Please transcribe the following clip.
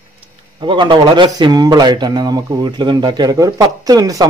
അപ്പോൾ കണ്ടോ, വളരെ സിമ്പിളായിട്ട് തന്നെ നമുക്ക് വീട്ടിലിത് ഉണ്ടാക്കിയെടുക്കാം. ഒരു 10 മിനിറ്റ്.